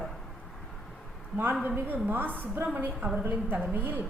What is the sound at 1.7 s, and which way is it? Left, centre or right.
A woman's voice, right.